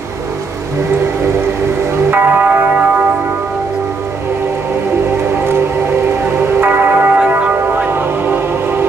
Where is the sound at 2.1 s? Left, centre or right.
Right.